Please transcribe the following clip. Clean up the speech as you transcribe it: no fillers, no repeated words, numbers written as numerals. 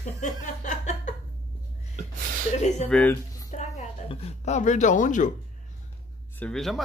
Cerveja verde. Tá estragada. Tá verde aonde, ô? Cerveja.